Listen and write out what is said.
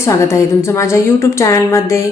स्वागत आहे तुमचं माझ्या यूट्यूब चॅनलमध्ये.